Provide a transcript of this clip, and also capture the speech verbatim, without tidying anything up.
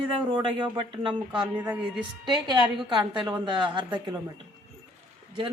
ಇದಾಗ ರೋಡ್ ಆಗ್ಯಾವ, ಬಟ್ ನಮ್ಮ ಕಾಲನಿದಾಗ ಇದಿಷ್ಟೇ ಯಾರಿಗೂ ಕಾಣ್ತಾ ಇಲ್ಲ. ಒಂದು ಅರ್ಧ ಕಿಲೋಮೀಟ್ರ್. ಜನ.